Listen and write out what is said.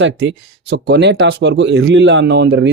ಆಸಕ್ತಿ ಸೊ ಕೊನೆ ಟಾಸ್ಕ್ವರೆಗೂ ಇರಲಿಲ್ಲ ಅನ್ನೋ ಒಂದು.